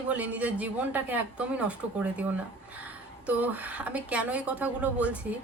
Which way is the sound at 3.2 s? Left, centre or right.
Centre.